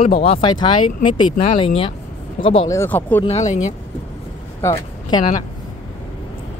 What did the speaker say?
เลยบอกว่าไฟท้ายไม่ติดนะอะไรเงี้ยผมก็บอกเลยเออขอบคุณนะอะไรเงี้ย ก็แค่นั้นอะ